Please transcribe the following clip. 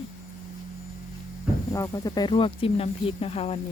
เราก็จะไปลวกจิ้มน้ำพริกนะคะวันนี้